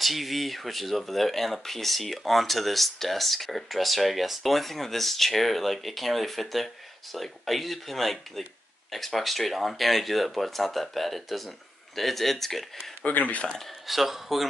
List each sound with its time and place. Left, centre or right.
0.0 s speech: centre
13.0 s speech: left
13.8 s speech: centre